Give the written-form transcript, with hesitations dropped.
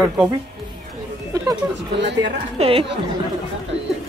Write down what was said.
¿El COVID? ¿Con la tierra? Sí.